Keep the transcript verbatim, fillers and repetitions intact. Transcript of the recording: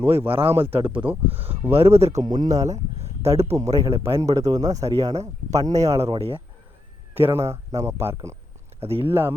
நோய் வராமல் தடுப்பதும், வருவதற்கு முன்னால் தடுப்பு முறைகளை பயன்படுத்துவதும் தான் சரியான பண்ணையாளருடைய திறனாக நாம் பார்க்கணும். அது இல்லாமல்.